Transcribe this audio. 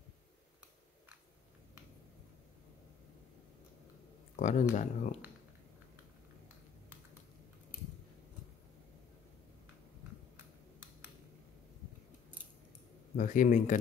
Quá đơn giản phải không? Và khi mình cần.